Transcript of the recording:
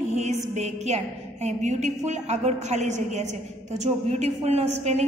His backyard. અહીં beautiful આગળ ખાલી જગ્યા છે, તો જો બ્યુટીફુલનો સ્પેલિંગ.